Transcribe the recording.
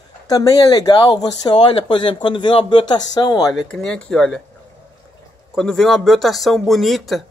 Também é legal, você olha, por exemplo, quando vem uma brotação, olha, que nem aqui, olha. Quando vem uma brotação bonita,